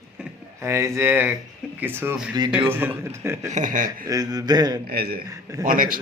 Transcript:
হ্যাঁ, এই যে কিছু ভিডিও, এই যে দেখেন, এই যে অনেক।